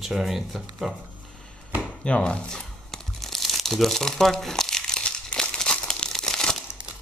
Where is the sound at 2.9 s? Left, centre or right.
Centre.